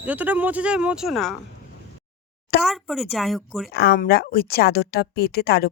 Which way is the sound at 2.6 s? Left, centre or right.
Centre.